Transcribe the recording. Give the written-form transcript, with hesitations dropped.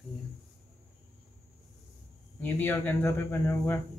ये भी ऑर्गेन्जा पे बना हुआ है।